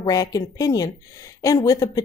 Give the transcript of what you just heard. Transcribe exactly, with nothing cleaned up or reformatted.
rack and pinion and with a